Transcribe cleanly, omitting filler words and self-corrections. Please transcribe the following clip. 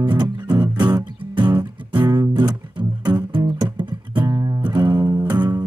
(no speech)